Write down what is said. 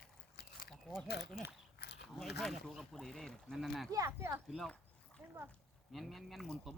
ปลาคอแท้ตัวนี้ เอา ใหญ่แท้เนี่ย โชว์กับผู้ใดได้นั่นนั่นนั่น เพี้ยเพี้ย ขึ้นแล้ว เห็นบ่ แม่นแม่นแม่นหมุนตม